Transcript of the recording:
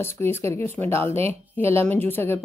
Squeeze करके उसमें डाल दें, या लेमन जूस अगर।